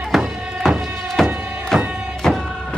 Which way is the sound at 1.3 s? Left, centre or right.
Centre.